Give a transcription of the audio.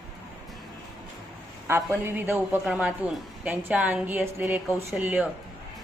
आपण विविध उपक्रमातून त्यांच्या अंगी असलेले कौशल्य.